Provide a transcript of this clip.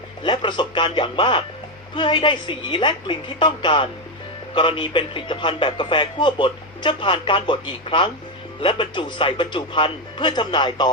และประสบการณ์อย่างมาก เพื่อให้ได้สีและกลิ่นที่ต้องการ กรณีเป็นผลิตภัณฑ์แบบกาแฟคั่วบดจะผ่านการบดอีกครั้ง และบรรจุใส่บรรจุภัณฑ์เพื่อจำหน่ายต่อ